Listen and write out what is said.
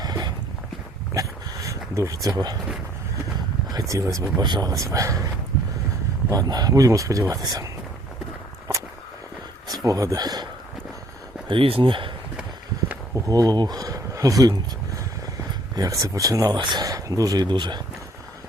Дуже цього хотілося б, бажалося б. Ладно, будемо сподіватися. Спогади різні у голову линуть. Як це починалося. Дуже і дуже.